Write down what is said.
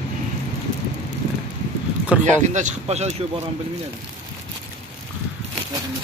46. Yaqinda chiqib boshladi, shu boram bilmayman.